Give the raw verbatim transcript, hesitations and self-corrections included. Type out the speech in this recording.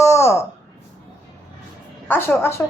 আসো আসো।